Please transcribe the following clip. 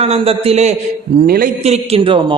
ஆனந்தத்திலே நிலைத்திருக்கின்றோமோ.